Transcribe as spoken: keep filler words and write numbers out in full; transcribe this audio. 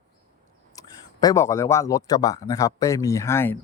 เป้บอกกันเลยว่ารถกระบะนะครับ เป้มีให้